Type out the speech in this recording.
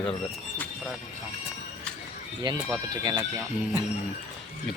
சூப்பராக இருக்குங்க. ஏந்து பார்த்துட்ருக்கேன் எல்லாத்தையும். ம்.